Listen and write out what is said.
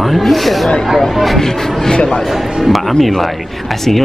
You should like, bro. You should like. But I mean, like, I seen your